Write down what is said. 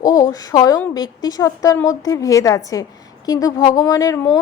ও স্বয়ং ব্যক্তিসত্তার মধ্যে ভেদ আছে, কিন্তু ভগবানের মন।